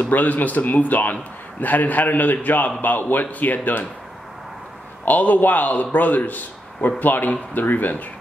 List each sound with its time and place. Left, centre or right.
0.0 s a man's voice: left
5.0 s a man's voice: left